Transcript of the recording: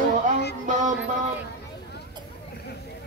أكبر.